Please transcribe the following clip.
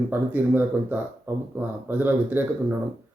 పనితీరు మీద కొంత ప్రభుత్వ ప్రజల వ్యతిరేకత ఉండడం.